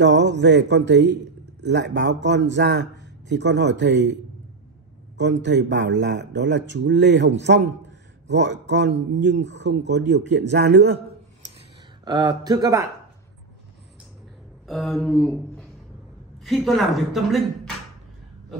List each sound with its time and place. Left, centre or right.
0.0 s a man's voice: right
12.0 s speech: centre
14.7 s a woman's voice: centre